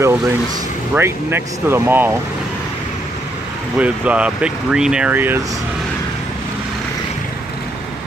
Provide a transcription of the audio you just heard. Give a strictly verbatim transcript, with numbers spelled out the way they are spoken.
Buildings right next to the mall with uh, big green areas.